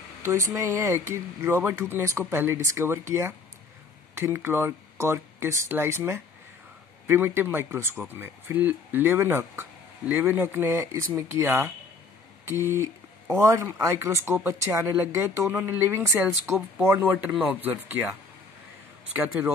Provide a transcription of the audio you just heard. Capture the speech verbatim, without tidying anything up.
तो इसमें यह है कि रॉबर्ट हुक ने इसको पहले डिस्कवर किया थिन कॉर्क के स्लाइस में, प्रिमिटिव माइक्रोस्कोप में। फिर लेवेनहक लेवेनहक ने इसमें किया कि और माइक्रोस्कोप अच्छे आने लग गए, तो उन्होंने लिविंग सेल्स को पॉन्ड वाटर में ऑब्जर्व किया। उसके बाद फिर।